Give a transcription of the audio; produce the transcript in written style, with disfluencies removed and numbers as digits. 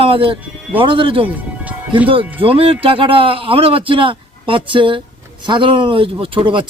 আমাদের বড়দের জমি, কিন্তু জমির টাকাটা আমরা পাচ্ছি না, পাচ্ছে সাধারণ ওই ছোটো বাচ্চা।